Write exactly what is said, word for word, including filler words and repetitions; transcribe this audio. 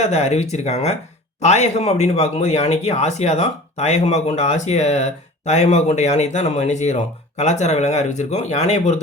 அதை அறிவிச்சிருக்காங்க. தாயகம் அப்படின்னு பார்க்கும்போது யானைக்கு ஆசியா தான் தாயகமாக கொண்ட, ஆசிய தாயகமாக கொண்ட யானையை தான் நம்ம என்ன செய்கிறோம், கலாச்சார விலங்காக அறிவிச்சிருக்கோம். யானையை பொறுத்த.